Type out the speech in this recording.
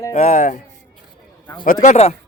ಹತ್ಕೊಟ್ರ.